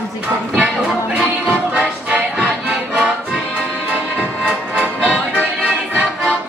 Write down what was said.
Neuplynul ešte ani oči. Môj milý.